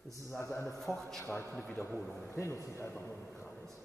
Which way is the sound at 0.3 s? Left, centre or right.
Left.